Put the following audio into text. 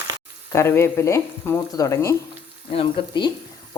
കറിവേപ്പില മൂത്ത് തുടങ്ങി. ഇനി നമുക്ക് തീ